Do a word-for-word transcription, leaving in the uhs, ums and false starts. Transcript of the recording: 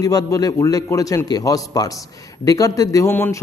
জঙ্গিবাদ বলে উল্লেখ করেছেন কে? হসপার্স। ডেকার্তের দেহমন।